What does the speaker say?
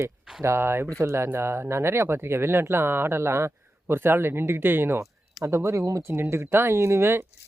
இந்த எப்படி சொல்ல, இந்த நான் நிறையா பார்த்துருக்கேன் வெளிநாட்டிலாம் ஆடெல்லாம் ஒரு சில ஆள் நின்றுக்கிட்டே ஈனும். அந்த மாதிரி ஊமிச்சி நின்றுக்கிட்டு தான் ஈனுவேன்.